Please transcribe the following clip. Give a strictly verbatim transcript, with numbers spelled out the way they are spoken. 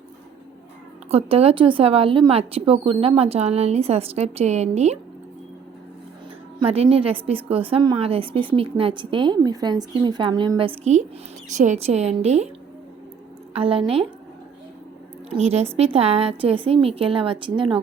కొత్తగా చూసేవాళ్ళు మర్చిపోకుండా మా ఛానల్ని సబ్స్క్రైబ్ చేయండి. మరిన్ని రెసిపీస్ కోసం మా రెసిపీస్ మీకు నచ్చితే మీ ఫ్రెండ్స్కి, మీ ఫ్యామిలీ మెంబర్స్కి షేర్ చేయండి. అలానే ఈ రెసిపీ తయారు చేసి మీకు ఎలా వచ్చిందో నాకు.